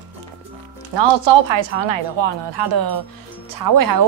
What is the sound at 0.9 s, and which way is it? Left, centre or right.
A woman's voice, right.